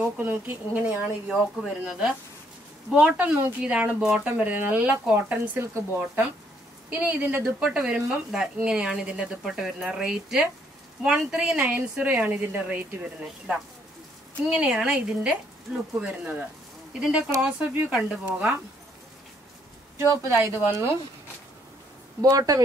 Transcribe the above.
Yoke നോക്കി, ഇങ്ങനെയാണ് yoke വരുന്നത്. ബോട്ടം നോക്കി, ഇതാണ് ബോട്ടം വരുന്നത്. നല്ല cotton silk bottom. ഇനി ഇതിന്റെ ദുപ്പട്ട വരുമ്പം ദാ ഇങ്ങനെയാണ് ഇതിന്റെ ദുപ്പട്ട വരുന്നത്. റേറ്റ് 1390 ആണ് ഇതിന്റെ റേറ്റ് വരുന്നത്. ഇതാ ഇങ്ങനെയാണ് ഇതിന്റെ ലുക്ക് വരുന്നത്. ഇതിന്റെ ക്ലോസ് വ്യൂ കണ്ടുപോകാം. ടോപ്പ് ഇതാ ഇത് വന്നു. ബോട്ടം.